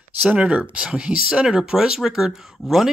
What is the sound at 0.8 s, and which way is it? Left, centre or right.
Speech, centre.